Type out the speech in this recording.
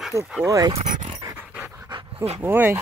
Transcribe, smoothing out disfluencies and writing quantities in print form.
Good boy. Good boy.